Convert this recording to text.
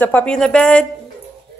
The puppy in the bed.